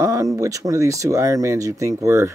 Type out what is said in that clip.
On which one of these two Iron Mans you think were